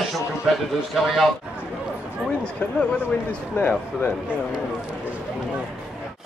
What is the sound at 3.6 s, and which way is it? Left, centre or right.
Speech, left.